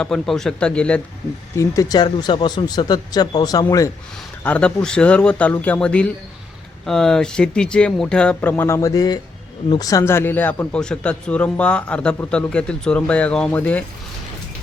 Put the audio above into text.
आपण पाहू शकता, गेल्या 3 ते 4 दिवसापासून सततच्या पावसामुळे अर्धापूर शहर व तालुक्यामधील शेतीचे मोठ्या प्रमाणामध्ये नुकसान झालेले आहे. आपण पाहू शकता, चोरंबा, अर्धापूर तालुक्यातील चोरंबा या गावामध्ये.